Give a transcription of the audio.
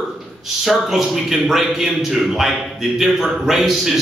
Circles we can break into, like the different races.